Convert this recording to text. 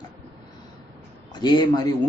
அதே மாதிரி.